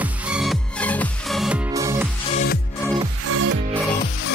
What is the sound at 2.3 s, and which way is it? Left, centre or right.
Music, left.